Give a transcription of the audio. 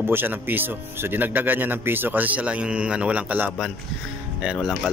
Siya ng piso. So dinagdagan niya ng piso kasi siya lang yung ano, walang kalaban. Ayan, walang kalaban.